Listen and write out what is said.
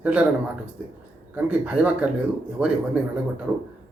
Settler అన్న మాట వస్తే. కనుక భయం అక్కర్లేదు, ఎవరు ఎవరిని వెళ్ళగొట్టరు.